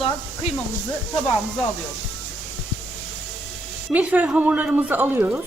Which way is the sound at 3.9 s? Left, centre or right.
Centre.